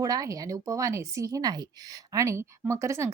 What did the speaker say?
घोडा आहे आणि उपवाहन हे सिंहीण आहे आणि मकर.